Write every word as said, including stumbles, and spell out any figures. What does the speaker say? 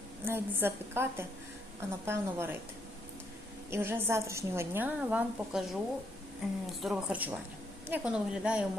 Навіть не запікати, а напевно варити. І вже з завтрашнього дня вам покажу здорове харчування. Як воно виглядає у